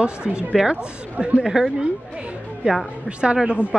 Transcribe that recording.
Fantastisch Bert en Ernie. Ja, er staan er nog een paar.